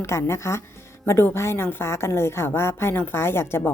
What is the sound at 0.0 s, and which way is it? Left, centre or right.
A woman's voice, left.